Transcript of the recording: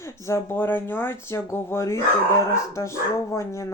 Забороняється говорити, де розташовані.